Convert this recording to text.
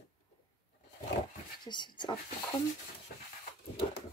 Ob ich das jetzt abbekomme.